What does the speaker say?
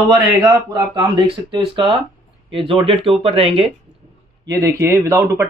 हुआ रहेगा पूरा, आप काम देख सकते हो इसका। ये जॉर्जेट के ऊपर रहेंगे, ये देखिए विदाउट दुपट्टा।